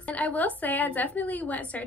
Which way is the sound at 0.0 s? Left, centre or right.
Left.